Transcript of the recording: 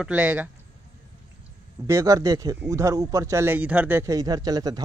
लगेगा। बगैर देखे उधर ऊपर चले, इधर देखे, इधर चले, तो।